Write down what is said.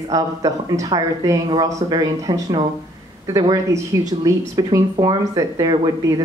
Of the entire thing were also very intentional, that there weren't these huge leaps between forms, that there would be.